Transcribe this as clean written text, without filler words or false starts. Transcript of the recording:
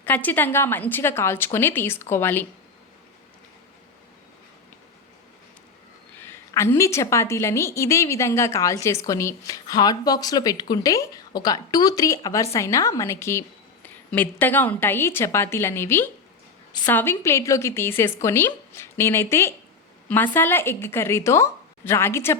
ఖచ్చితంగా మంచిగా కాల్చుకొని తీసుకోవాలి. అన్ని చపాతీలని ఇదే విధంగా కాల్చేసుకొని హాట్ బాక్స్లో పెట్టుకుంటే ఒక 2-3 అవర్స్ అయినా మనకి మెత్తగా ఉంటాయి చపాతీలు అనేవి. సర్వింగ్ ప్లేట్లోకి తీసేసుకొని నేనైతే మసాలా ఎగ్ కర్రీతో రాగి చపాతీ.